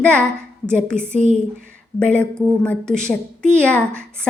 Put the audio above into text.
ಜಪಿಸಿ. ಬೆಳಕು ಮತ್ತು ಶಕ್ತಿಯ.